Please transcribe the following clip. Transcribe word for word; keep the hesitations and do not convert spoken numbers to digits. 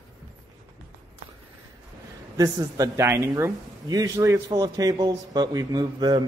This is the dining room. Usually it's full of tables, but we've moved them.